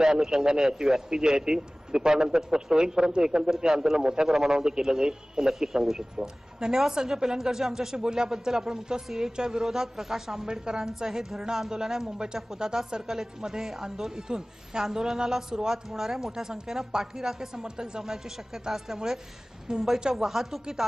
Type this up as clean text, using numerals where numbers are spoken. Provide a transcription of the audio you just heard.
त्या अनुषंगाने याची व्याप्ती जी आहे ती दुपारनंतर स्पष्ट होईल, परंतु एकंदरीत हे आंदोलन मोठ्या प्रमाणामध्ये केलं जाईल हे नक्कीच सांगू शकतो. धन्यवाद संजय पिलनकरजी आमच्याशी बोलल्याबद्दल. आपण बघतो सीएच्या विरोधात प्रकाश आंबेडकरांचं हे धरणं आंदोलन आहे. मुंबईच्या खोदादाद सर्कल मध्ये इथून या आंदोलनाला सुरुवात होणार आहे. मोठ्या संख्येनं पाठीराखे समर्थक जमण्याची शक्यता असल्यामुळे मुंबईच्या वाहतुकीत.